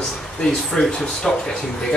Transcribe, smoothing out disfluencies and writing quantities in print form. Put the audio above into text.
These fruit have stopped getting bigger.